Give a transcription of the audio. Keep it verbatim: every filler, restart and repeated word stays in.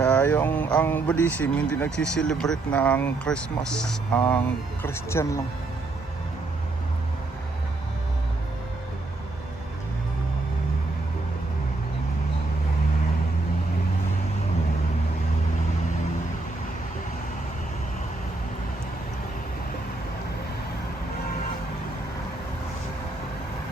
Kaya yung ang Buddhism hindi nagsiselebrate ng Christmas, ang Christian lang.